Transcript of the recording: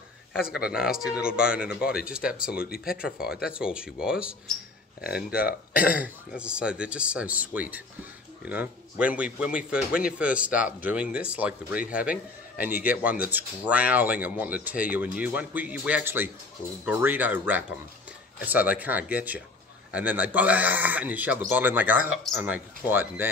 Hasn't got a nasty little bone in her body, just absolutely petrified. That's all she was. And as I say, they're just so sweet, you know. When you first start doing this, like the rehabbing, and you get one that's growling and wanting to tear you a new one, we actually burrito wrap them so they can't get you. And then they, and you shove the bottle in, they go, and they quieten down.